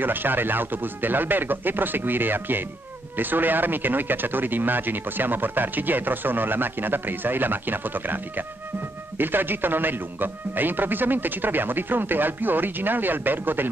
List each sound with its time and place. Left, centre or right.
0.0 s speech: right